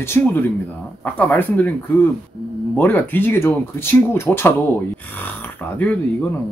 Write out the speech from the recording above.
제 친구들입니다. 아까 말씀드린 그 머리가 뒤지게 좋은 그 친구조차도 라디오헤드 이거는.